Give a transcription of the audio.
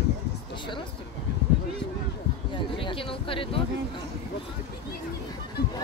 Еще раз? Перекинул коридор.